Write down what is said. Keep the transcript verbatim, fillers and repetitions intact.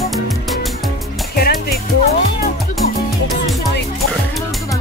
계란도 있고 옥수수도 있고.